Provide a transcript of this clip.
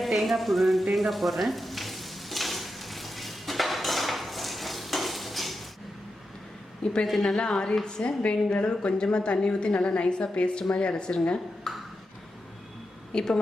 தேங்காய் போடுறேன். இப்போ இது நல்லா ஆறிடுச்சு. வேணுங்கிற அளவு கொஞ்சமாக தண்ணி ஊற்றி நல்லா நைஸாக பேஸ்ட் மாதிரி அரைச்சிருங்க. இப்போ.